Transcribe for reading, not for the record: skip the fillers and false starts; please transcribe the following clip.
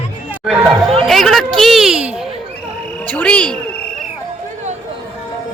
এইগুলো কি ঝুড়ি?